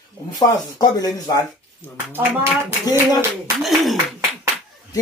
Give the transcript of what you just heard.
Ngumfazi, ziqhwabeleni izandla. Thina.